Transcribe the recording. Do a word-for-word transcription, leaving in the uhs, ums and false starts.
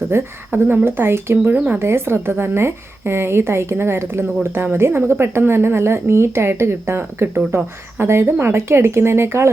അത് നമ്മൾ തയ്ക്കുമ്പോഴും അതേ ശ്രദ്ധ തന്നെ ഈ തയ്ക്കുന്ന കാര്യത്തിലൊന്ന് കൊടുത്താൽ മതി. നമുക്ക് പെട്ടെന്ന് തന്നെ നല്ല നീറ്റായിട്ട് കിട്ടാ കിട്ടും കേട്ടോ. അതായത് മടക്കി അടിക്കുന്നതിനേക്കാൾ.